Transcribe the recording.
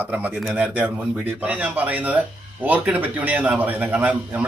മാത്രം മതി എന്ന് നേരത്തെ മുൻ വീഡിയോ ഞാൻ പറയുന്നത് ഓർക്കിഡ് പെറ്റൂണിയ എന്നാണ് പറയുന്നത്. കാരണം നമ്മൾ